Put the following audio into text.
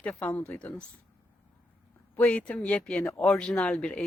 Defa mı duydunuz? Bu eğitim yepyeni, orijinal bir eğitim.